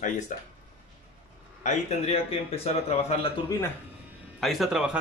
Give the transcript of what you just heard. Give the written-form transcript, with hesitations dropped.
Ahí está. Ahí tendría que empezar a trabajar la turbina. Ahí está trabajando.